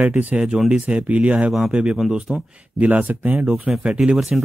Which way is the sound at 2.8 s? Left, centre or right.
Right.